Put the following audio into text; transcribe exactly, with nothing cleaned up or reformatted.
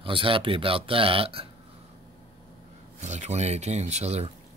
I was happy about that. Uh, twenty eighteen, so they're